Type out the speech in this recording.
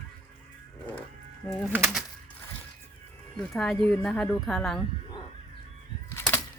โอ้โห ดูท่ายืนนะคะ ดูขาหลัง